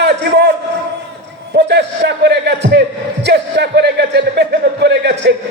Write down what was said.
জীবন প্রচেষ্টা করে গেছেন, চেষ্টা করে গেছেন, মেহনত করে গেছেন।